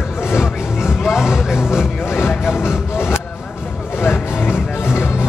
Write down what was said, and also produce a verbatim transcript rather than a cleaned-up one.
El próximo veinticuatro de junio en Acapulco a la marcha contra la discriminación.